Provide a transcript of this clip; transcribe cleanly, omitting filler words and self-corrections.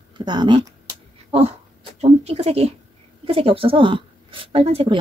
그 다음에 좀 핑크색이 없어서 빨간색으로.